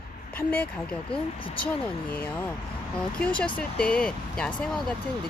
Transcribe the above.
판매 가격은 9,000원이에요. 키우셨을 때 야생화 같은